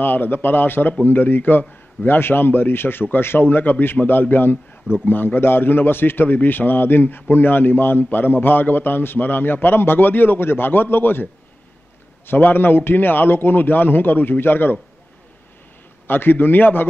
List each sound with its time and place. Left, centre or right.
0.0 s a man's voice: left
12.4 s a man's voice: left
16.1 s a man's voice: left